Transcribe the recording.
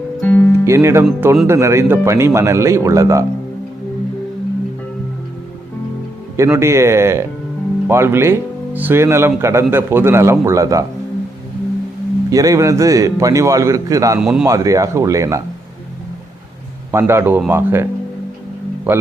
என்னிடம் தொண்டு நிறைந்த பணி மனநிலை உள்ளதா? என்னுடைய வாழ்விலே சுயநலம் கடந்த பொதுநலம் உள்ளதா? இறைவனது பணிவாழ்விற்கு நான் முன்மாதிரியாக உள்ளேனா? மன்றாடுவோமாக.